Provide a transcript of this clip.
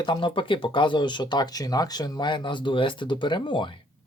Там навпаки показував, що так чи інакше він має нас довести до перемоги.